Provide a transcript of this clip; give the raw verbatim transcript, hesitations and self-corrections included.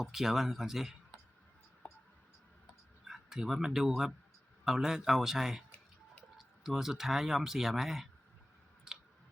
บเขียวกันก่อนสิ ถือว่ามันดูครับ เอาเลิกเอาชัย ตัวสุดท้ายยอมเสียไหม